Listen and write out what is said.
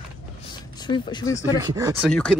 Should we put it? So you can.